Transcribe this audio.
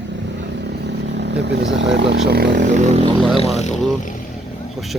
Hepinize hayırlı akşamlar diliyorum. Allah'a emanet olun. Hoşça.